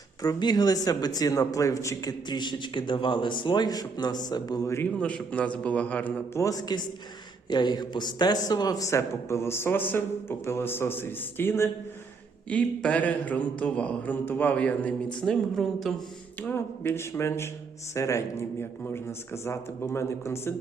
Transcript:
Пробіглися, бо ці напливчики трішечки давали слой, щоб у нас все було рівно, щоб у нас була гарна плоскість. Я їх постесував, все попилососив, попилососив стіни і перегрунтував. Грунтував я не міцним ґрунтом, а більш-менш середнім, як можна сказати, бо в мене концентрація.